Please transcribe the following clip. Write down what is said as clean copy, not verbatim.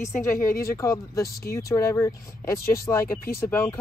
These things right here, these are called the scutes or whatever. It's just like a piece of bone.